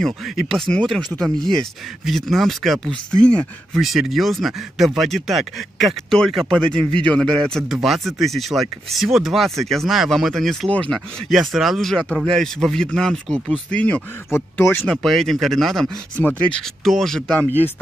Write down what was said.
И посмотрим, что там есть. Вьетнамская пустыня? Вы серьезно? Давайте так, как только под этим видео набирается 20 тысяч лайков, всего 20, я знаю, вам это не сложно, я сразу же отправляюсь во вьетнамскую пустыню, вот точно по этим координатам, смотреть, что же там есть.